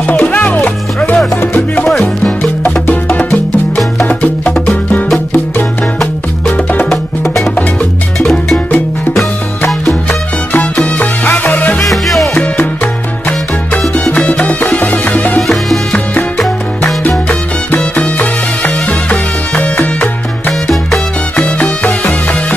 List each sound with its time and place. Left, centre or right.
0.0 s music: left
1.9 s music: centre
2.6 s music: left
6.5 s music: left
8.2 s music: centre
10.5 s music: left
11.8 s music: centre
14.0 s music: left
17.3 s music: left